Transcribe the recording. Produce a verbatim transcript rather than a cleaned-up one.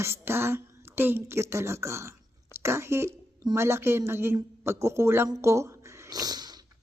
Basta, thank you talaga. Kahit malaki naging pagkukulang ko.